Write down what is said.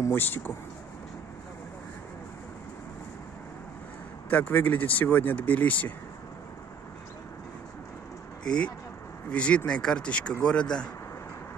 Мостику. Так выглядит сегодня Тбилиси. И визитная карточка города.